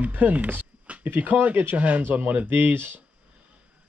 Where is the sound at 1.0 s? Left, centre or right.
Right.